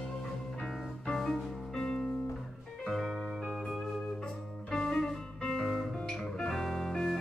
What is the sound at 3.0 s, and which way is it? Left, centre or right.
Music, centre.